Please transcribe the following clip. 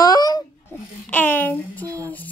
And.